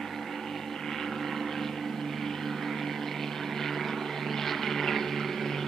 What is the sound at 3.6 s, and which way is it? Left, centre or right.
Vehicle, centre.